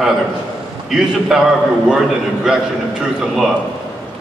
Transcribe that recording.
Others. Use the power of your word in the direction of truth and love.